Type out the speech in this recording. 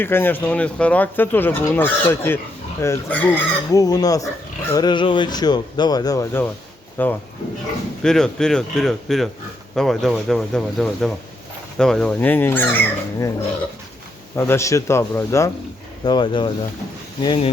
Звісно, вони з характеру. Це теж був у нас, кстати, був у нас рижовичок. Давай, давай, давай, давай. Вперед, вперед, вперед, вперед. Давай, давай, давай, давай, давай, давай. Давай, давай. Не, не, не, не, не, не. Надо щита брать, да? Давай, давай, давай. Не, не.